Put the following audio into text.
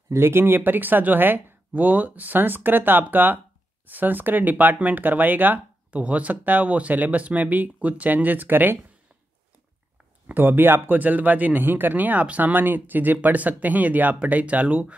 लेकिन ये परीक्षा जो है वो संस्कृत आपका संस्कृत डिपार्टमेंट करवाएगा, तो हो सकता है वो सिलेबस में भी कुछ चेंजेस करे। तो अभी आपको जल्दबाजी नहीं करनी है, आप सामान्य चीज़ें पढ़ सकते हैं यदि आप पढ़ाई चालू।